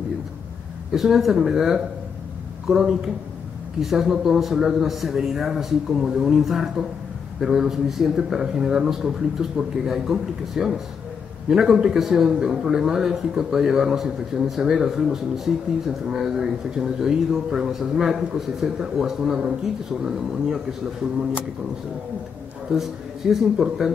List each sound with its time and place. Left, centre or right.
0.9 s a man's voice: centre
22.7 s a man's voice: centre